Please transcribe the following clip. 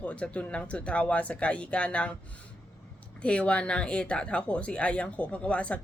Kho catunnaṃ suddhāvāsakāyikānaṃ devānaṃ etadahosi: Ayaṃ kho bhagavā